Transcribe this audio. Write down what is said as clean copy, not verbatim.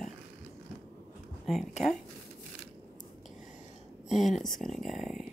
There we go. And it's going to go.